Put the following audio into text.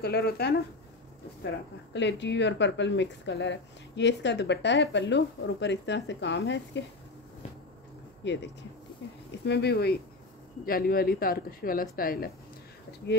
Colour होता है ना, उस तरह का कलेजी और purple mix colour है। ये इसका दुपट्टा है, पल्लू, और ऊपर इस तरह से काम है इसके, ये देखिए, ठीक है। इसमें भी वही जाली वाली तारकशी वाला स्टाइल है। ये।